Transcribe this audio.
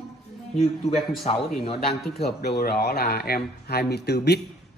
Như Tube 06 thì nó đang tích hợp đâu đó là em 24 bit.